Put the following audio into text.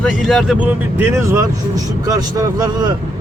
İleride bunun bir deniz var. Şu karşı taraflarda da.